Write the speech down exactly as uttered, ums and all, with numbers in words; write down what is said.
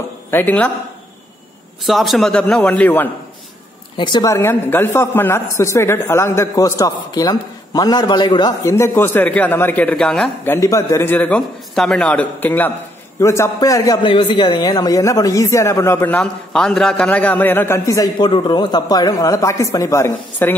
ரைட்டுங்களா? So option பார்த்தோம் அப்படின்னா only one. Next பாருங்க, Gulf of Mannar situated along the coast of. ஓகேங்களா? மன்னார் வளைகுடா எந்த கோஸ்ட்ல இருக்கு அந்த மாதிரி கேட்டிருக்காங்க. கண்டிப்பா தெரிஞ்சிருக்கும், தமிழ்நாடு. ஓகேங்களா? இவ்வளவு சப்பையா இருக்கு அப்படின்னு யோசிக்காதீங்க. நம்ம என்ன பண்ணுவோம், ஈஸியா என்ன பண்ணுவோம் அப்படின்னா ஆந்திரா, கர்நாடகா அந்த மாதிரி என்ன கன்ஃபியூஸ் ஆகி போட்டு விட்டுருவோம், தப்பாயிடும். அதனால பிராக்டிஸ் பண்ணி பாருங்க, சரிங்களா?